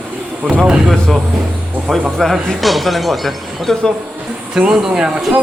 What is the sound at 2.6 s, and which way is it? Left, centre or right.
Speech, centre.